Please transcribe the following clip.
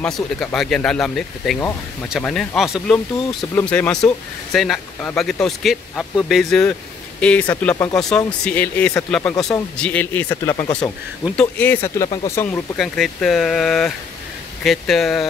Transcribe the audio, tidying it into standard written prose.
Masuk dekat bahagian dalam dia, kita tengok macam mana. Oh, sebelum tu, sebelum saya masuk, saya nak bagi tahu sikit apa beza A180, CLA 180, GLA 180. Untuk A180 merupakan kereta kereta.